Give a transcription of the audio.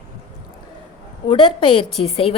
உடற்பயிற்சி.